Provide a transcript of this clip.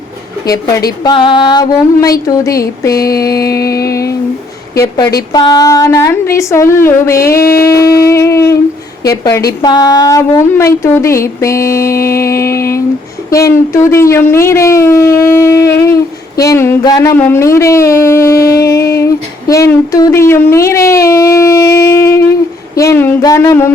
எப்படிப்பா உம்மை துதிப்பேன்? எப்படிப்பா நன்றி சொல்லுவேன்? எப்படிப்பா உம்மை துதிப்பேன்? என் துதியும் நீரே, என் கனமும் நீரே. என் துதியும் நீரே, என் கனமும்.